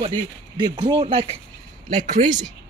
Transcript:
They grow like crazy.